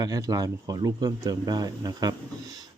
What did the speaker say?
แอดไลน์มาขอรูปเพิ่มเติมได้นะครับ